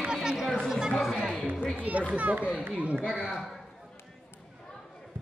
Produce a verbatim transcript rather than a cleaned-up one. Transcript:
Ricky versus Hockey, Ricky versus Hockey i uwaga!